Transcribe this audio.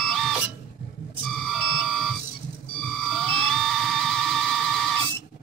(no speech)